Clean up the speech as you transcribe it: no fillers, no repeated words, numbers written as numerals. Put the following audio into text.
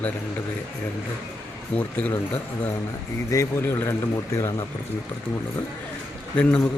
രണ്ട് മൂർത്തികളുണ്ട്. അതാണ് ഇതേപോലെയുള്ള രണ്ട് മൂർത്തികളാണ് അപ്പുറത്തും ഇപ്പുറത്തുമുള്ളത്. Then നമുക്ക്.